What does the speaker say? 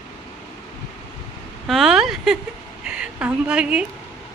हाँ, आम भागे।